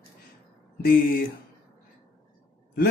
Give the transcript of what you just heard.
The